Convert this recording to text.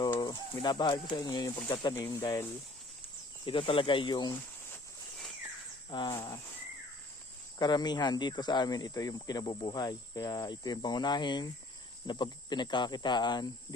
So, binabahagi ko sa inyo yung pagtatanim dahil ito talaga yung karamihan dito sa amin, ito yung kinabubuhay. Kaya ito yung pangunahin na pinagkakitaan.